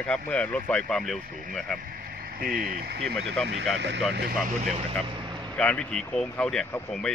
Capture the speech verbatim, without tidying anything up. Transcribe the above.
ครับเมื่อรถไฟความเร็วสูงนะครับ ที่ที่มันจะต้องมีการสัญจรด้วยความรวดเร็วนะครับ การวิถีโค้งเขาเนี่ยเขาคงไม่